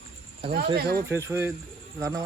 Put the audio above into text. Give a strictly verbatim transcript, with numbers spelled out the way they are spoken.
এখন ফ্রেশ হবো, ফ্রেশ হয়ে রান্না।